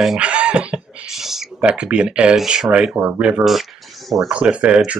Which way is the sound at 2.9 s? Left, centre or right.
Right.